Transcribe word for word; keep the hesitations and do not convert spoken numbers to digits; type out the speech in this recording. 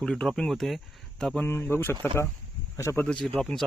थोडी ड्रॉपिंग होते. तर आपण बघू शकता का, अशा पद्धतीची ड्रॉपिंग.